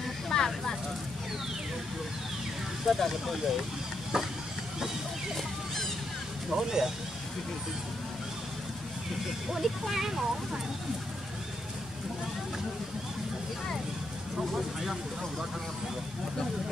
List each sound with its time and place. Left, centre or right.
0.3 s speech: centre
2.9 s speech: centre
4.1 s speech: centre
6.5 s speech: centre
9.5 s speech: centre